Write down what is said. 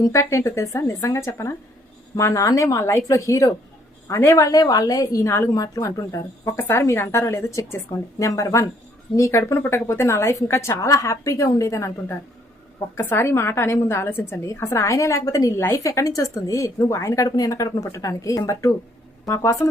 Impact ఏంటో తెలుసా? నిజంగా చెప్పనా, మా నాన్నే మా లైఫ్లో హీరో అనేవాళ్లే వాళ్ళే ఈ నాలుగు మాటలు అంటుంటారు. ఒక్కసారి మీరు అంటారో లేదో చెక్ చేసుకోండి. నెంబర్ 1, నీ కడుపును పుట్టకపోతే నా లైఫ్ ఇంకా చాలా హ్యాపీగా ఉండేది అని అంటుంటారు. ఒక్కసారి ఈ మాట అనే ముందు ఆలోచించండి, అసలు ఆయనే లేకపోతే నీ లైఫ్ ఎక్కడి నుంచి వస్తుంది? నువ్వు ఆయన కడుపుని ఎన్న కడుపును పుట్టడానికి. నెంబర్ 2, మా కోసం.